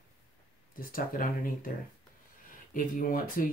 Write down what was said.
Just tuck it underneath there. If you want to,